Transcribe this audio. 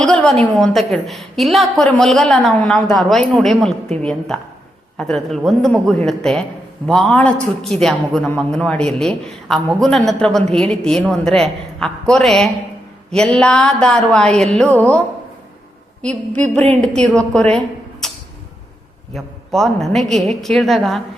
ಮಲ್ಗಲ್ವಾ ನೀವು ಅಂತ ಕೇಳಿ. ಇಲ್ಲ ಅಕ್ಕೋರೆ, ಮಲ್ಗಲ್ಲ ನಾವು ಧಾರಾವಾಹಿ ನೋಡೇ ಮಲಗ್ತೀವಿ ಅಂತ. ಆದರೆ ಅದ್ರಲ್ಲಿ ಒಂದು ಮಗು ಹೇಳುತ್ತೆ, ಭಾಳ ಚುರುಕಿದೆ ಆ ಮಗು ನಮ್ಮ ಅಂಗನವಾಡಿಯಲ್ಲಿ. ಆ ಮಗು ನನ್ನ ಹತ್ರ ಬಂದು ಹೇಳಿದ್ದೇನು ಅಂದರೆ, ಅಕ್ಕೋರೆ ಎಲ್ಲ ಧಾರಾವಾಹಿಯಲ್ಲೂ ಇಬ್ಬಿಬ್ಬರು ಹೆಂಡತಿರು ಅಕ್ಕೋರೆ. ಯಪ್ಪ, ನನಗೆ ಕೇಳಿದಾಗ.